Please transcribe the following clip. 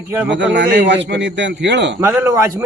ಮೊದಲು ನಾನೇ ವಾಚ್ಮನ್ ಇದ್ದೆ ಅಂತ ಹೇಳು. ಮೊದಲು ವಾಚ್ಮನ್.